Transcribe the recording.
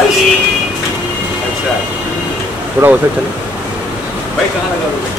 अच्छा। थोड़ा और चलो। भाई कहाँ लगा?